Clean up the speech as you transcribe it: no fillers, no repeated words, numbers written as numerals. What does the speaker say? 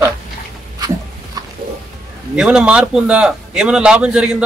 ఏమైనా మార్పు ఉందా? ఏమైనా లాభం జరిగిందా?